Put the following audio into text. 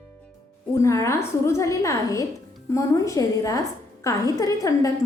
उन्हाळा सुरू झालेला आहे, म्हणून शरीरास काहीतरी थंडक.